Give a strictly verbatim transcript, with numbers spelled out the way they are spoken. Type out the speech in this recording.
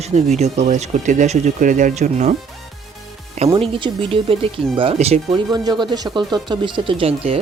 সুন্দর video coverage করতে দেওয়ার সুযোগ করে দেওয়ার জন্য। এমনই কিছু ভিডিও পেতে কিংবা দেশের পরিবহন জগতের সকল তথ্য বিস্তারিত জানতে।